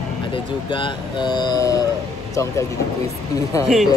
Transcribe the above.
Ada juga congkel gigi crispy.